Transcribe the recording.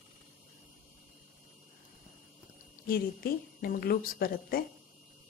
ಈ ರೀತಿ ನಿಮಗೆ ಲೂಪ್ಸ್ ಬರುತ್ತೆ.